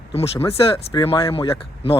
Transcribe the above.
Тому що ми це сприймаємо як норму.